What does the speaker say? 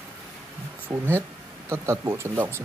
Phun hết tất tật bộ chuyển động.